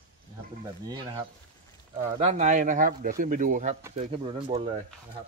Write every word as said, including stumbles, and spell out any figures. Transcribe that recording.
นะครับเป็นแบบนี้นะครับ เอ่อด้านในนะครับ เดี๋ยวขึ้นไปดูครับเชิญขึ้นไปดูด้านบนเลยนะครับ